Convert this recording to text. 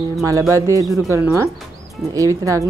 මලබද්ධය දුරු කරනවා. ඒ විතරක්.